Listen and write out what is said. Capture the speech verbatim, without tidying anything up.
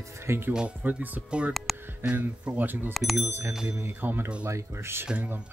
Thank you all for the support and for watching those videos and leaving a comment or like or sharing them.